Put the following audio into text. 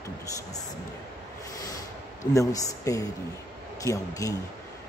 Tudo sozinha. Não espere que alguém